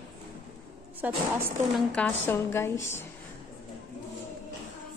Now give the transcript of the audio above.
Sa taas to ng castle, guys.